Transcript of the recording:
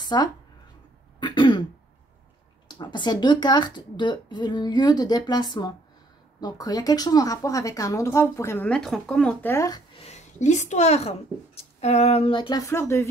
Ça. Parce qu'il y a deux cartes de lieu de déplacement. Donc, il y a quelque chose en rapport avec un endroit, vous pourrez me mettre en commentaire. L'histoire avec la fleur de vie.